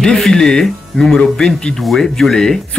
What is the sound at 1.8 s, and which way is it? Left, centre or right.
Speech, centre.